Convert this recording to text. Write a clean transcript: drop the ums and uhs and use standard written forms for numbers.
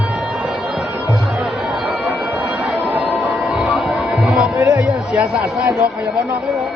นอกเลยเด้อ อย่าเสียสาดซ้ายดอก อย่าบ่นอกเลย